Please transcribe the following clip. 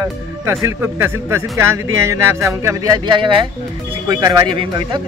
तहसील के यहाँ भी दिए हैं, जो नायब साहब उनके यहाँ भी दिया गया है। इसकी कोई कार्रवाई अभी तक।